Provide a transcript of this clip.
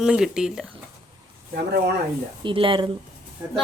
ഒന്നും കിട്ടിയില്ല. ക്യാമറ ഓണായില്ല. ഇല്ലായിരുന്നു.